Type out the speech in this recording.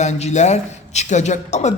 Öğrenciler çıkacak ama.